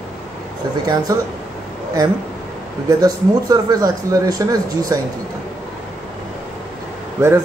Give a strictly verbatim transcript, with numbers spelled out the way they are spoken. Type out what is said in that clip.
So if we cancel m, we get the smooth surface acceleration is g sin theta. Whereas